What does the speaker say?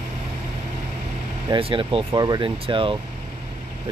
Now he's going to pull forward until the